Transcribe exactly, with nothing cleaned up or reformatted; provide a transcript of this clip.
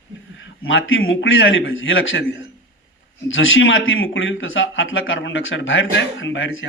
माती मोकळी झाली पाहिजे, हे लक्षात घ्या. जशी माती मोकळी होईल तसा आतला कार्बन डायऑक्साईड बाहेर जाईल आणि बाहेरची.